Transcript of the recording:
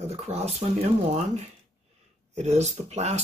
The Crosman M1. It is the